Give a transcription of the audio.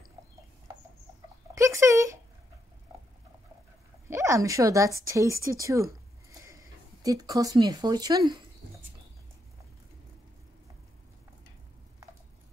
Pixie! Yeah, I'm sure that's tasty too. It did cost me a fortune.